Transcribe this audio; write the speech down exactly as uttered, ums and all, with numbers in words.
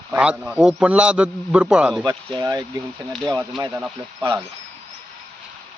आज ओपनला आदत बर पळाले. बच्चा एक घेऊन त्यांना देवाचं मैदान आपलं पळालं.